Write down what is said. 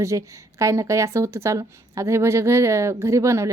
भजे काही ना काही असं होतं चालू. आता हे भजे घरी बनवले.